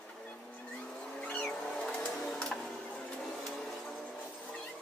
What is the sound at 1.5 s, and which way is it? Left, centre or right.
Vehicle, centre.